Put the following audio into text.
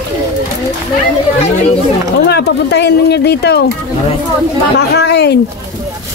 Oo nga, papuntahin ninyo dito. Kakain.